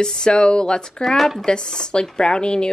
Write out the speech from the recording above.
So let's grab this like brownie